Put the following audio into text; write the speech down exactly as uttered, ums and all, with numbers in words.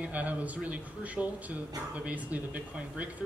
Uh, was really crucial to the, basically the Bitcoin breakthrough.